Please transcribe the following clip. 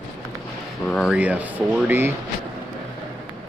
Ferrari F40.